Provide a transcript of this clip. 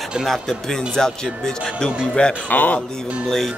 To knock the pins out your bitch, do be rap, or I leave them laid.